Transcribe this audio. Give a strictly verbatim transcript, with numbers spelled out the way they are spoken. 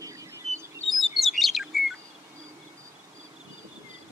(no speech)